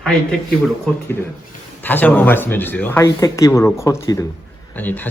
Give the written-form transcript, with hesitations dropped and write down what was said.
하이텍티브로 coated. 다시 한번 말씀해 주세요. 하이텍티브로 coated. 아니, 다시.